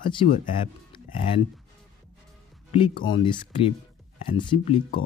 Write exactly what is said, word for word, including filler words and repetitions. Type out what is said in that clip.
Archiver app and click on the script and simply copy.